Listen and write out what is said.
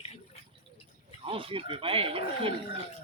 เอาซื้อไปไว้ยังขึ้น